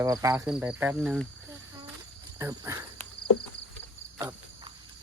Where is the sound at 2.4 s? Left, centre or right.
Centre.